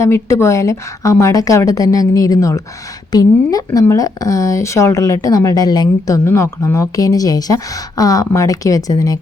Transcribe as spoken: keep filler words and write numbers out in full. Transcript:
വിട്ടു പോയാലും ആ മടക്ക് അവിടെ തന്നെ അങ്ങനെ ഇരുന്നോളും. പിന്നെ നമ്മൾ ഷോൾഡറിലിട്ട് നമ്മളുടെ ലെങ്ത് ഒന്ന് നോക്കണം. നോക്കിയതിന് ശേഷം ആ മടക്കി വെച്ചതിനെ.